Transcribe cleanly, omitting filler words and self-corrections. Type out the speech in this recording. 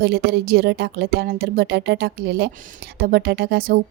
पहिले तरी जिरं टाकलं, त्यानंतर बटाटा टाकलेला आहे. तर बटाटा कसा.